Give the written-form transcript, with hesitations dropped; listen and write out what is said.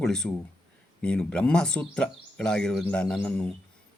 ಗೊಳಿಸು. ನೀನು ಬ್ರಹ್ಮಸೂತ್ರಗಳಾಗಿರುವುದರಿಂದ ನನ್ನನ್ನು.